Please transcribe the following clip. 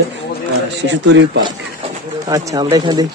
শিশু তৈরির পার্ক। আচ্ছা, আমরা এখানে।